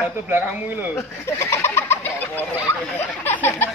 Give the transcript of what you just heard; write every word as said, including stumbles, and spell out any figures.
Itu belakangmu lho.